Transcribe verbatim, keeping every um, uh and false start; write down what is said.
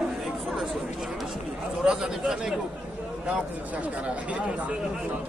Зора задем, ча негу.